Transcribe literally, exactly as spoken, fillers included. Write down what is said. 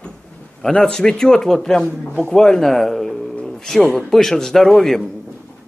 Она цветет вот прям буквально, все, вот пышет здоровьем.